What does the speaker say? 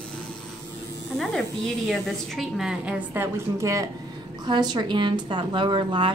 Another beauty of this treatment is that we can get closer into that lower lash.